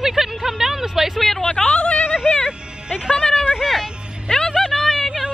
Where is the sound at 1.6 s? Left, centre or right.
Left.